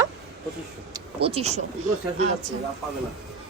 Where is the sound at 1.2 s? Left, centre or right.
Centre.